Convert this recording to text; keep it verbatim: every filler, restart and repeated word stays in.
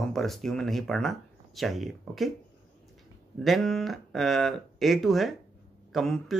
परस्तियों में नहीं पड़ना चाहिए। Okay, then A to है।